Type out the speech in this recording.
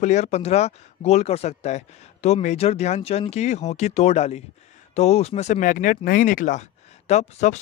Player 15 गोल कर सकता है। तो मेजर ध्यानचंद की हॉकी तोड़ डाली, तो उसमें से मैग्नेट नहीं निकला। तब सब।